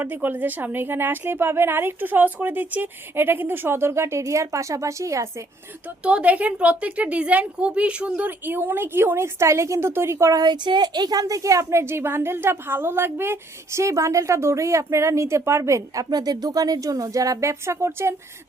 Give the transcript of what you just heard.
কলেজের সামনে, এখানে আসলেই পাবেন। আর একটু সহজ করে দিচ্ছি, এটা কিন্তু সদরঘাট এরিয়ার পাশাপাশি আছে। তো তো দেখেন প্রত্যেকটা ডিজাইন খুবই সুন্দর, ইউনিক ইউনিক স্টাইলে কিন্তু তৈরি করা হয়েছে। এইখান থেকে আপনার যে বান্ডেলটা ভালো লাগবে সেই বান্ডেলটা ধরেই আপনারা নিতে পারবেন আপনাদের দোকানের জন্য। যারা ব্যবসা করছেন।